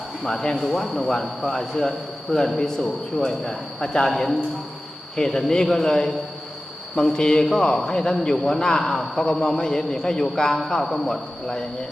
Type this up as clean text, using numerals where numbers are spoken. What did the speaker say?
บาตรแห้งทุกวันทุกวันก็อาเชื่อเพื่อนภิกษุช่วยกันอาจารย์เห็น เหตุอันนี้ก็เลย บางทีก็ให้ท่านอยู่หัวหน้าเอาเขาก็มองไม่เห็นนี่ให้อยู่กลางข้าวก็หมดอะไรอย่างเงี้ย